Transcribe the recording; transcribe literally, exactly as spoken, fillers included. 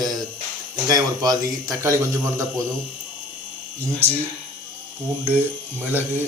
வெங்காயம் ஒரு பாதி, தக்காளி கொஞ்சமாக இருந்தால் போதும், இஞ்சி, பூண்டு, மிளகு.